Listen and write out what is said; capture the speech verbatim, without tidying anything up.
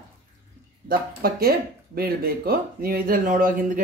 ದಪ್ಪಕ್ಕೆ ಬೀಳಬೇಕು. ನೀವು ಇದರಲ್ಲಿ ನೋಡುವಾಗ ಹಿಂದ್ಗಡೆ.